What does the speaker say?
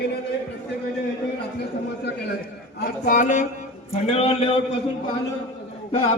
नाही, प्रत्येकाच्या ह्याच्यावर आपल्या समस्या केल्या. आज पाहिलं, खंडेलवाल लेआउट पासून पाहिलं तर.